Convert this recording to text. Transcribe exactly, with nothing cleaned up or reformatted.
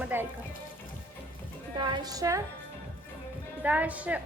Моделька. Дальше. Дальше.